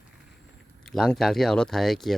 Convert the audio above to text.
หลังจากที่เอารถไถเกียร์